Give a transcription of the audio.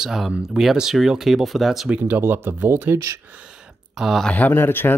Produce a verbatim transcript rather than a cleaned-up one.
Um, we have a serial cable for that so we can double up the voltage. Uh, I haven't had a chance.